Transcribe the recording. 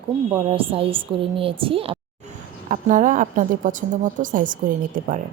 বড়ার সাইজ করে নিয়েছি। আপনারা আপনাদের পছন্দ মতো সাইজ করে নিতে পারেন।